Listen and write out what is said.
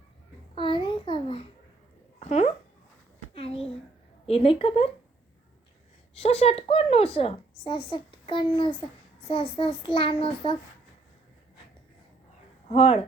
અરે ખબર. હમ. અરે. એ નહીં ખબર? સ ષટકોણનો સ. સ ષટકોણનો સ, સ સસલાનો સ. હળ.